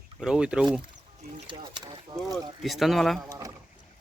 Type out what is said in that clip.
रहू इत रहू दिसतं ना मला.